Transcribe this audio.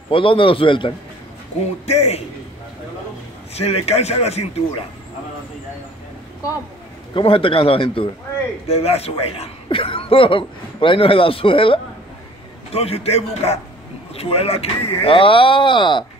¿Por dónde lo sueltan? Con usted se le cansa la cintura. ¿Cómo? ¿Cómo se te cansa la cintura? De la suela. Por ahí no se da suela. Entonces usted busca suela aquí, ¿eh? Ah.